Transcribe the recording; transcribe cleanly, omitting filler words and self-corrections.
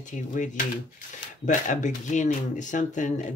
With you, but a beginning, something.